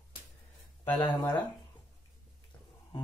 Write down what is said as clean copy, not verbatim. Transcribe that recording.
पहला है हमारा।